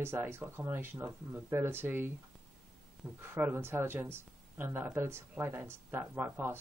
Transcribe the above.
Is that he's got a combination of mobility, incredible intelligence, and that ability to play that right pass.